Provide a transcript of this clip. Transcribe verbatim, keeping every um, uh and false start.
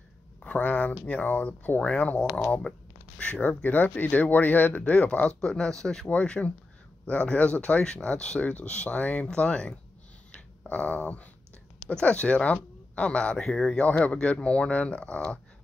Crying, you know, the poor animal and all, but Sheriff get up, he did what he had to do. If I was put in that situation, without hesitation, I'd sue the same thing. Um, but that's it. I'm, I'm outta here. Y'all have a good morning. Uh,